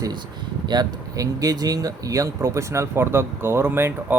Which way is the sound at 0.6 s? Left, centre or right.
Right.